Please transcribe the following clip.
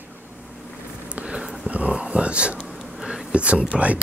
Oh, let's get some black.